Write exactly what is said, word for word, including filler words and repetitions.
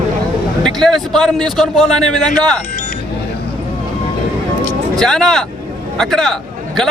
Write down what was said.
Declaration form తీసుకొని పోవాలనే విధంగా చాలా అక్కడ.